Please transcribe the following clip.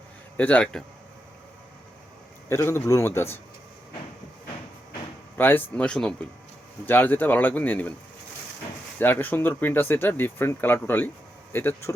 এই যে আরেকটা, এটা কিন্তু ব্লুর মধ্যে আছে, প্রাইস 990। যার যেটা ভালো লাগবে নিয়ে নেবেন। যার একটা সুন্দর প্রিন্ট আছে, এটা different colour totally. এটা ছোট।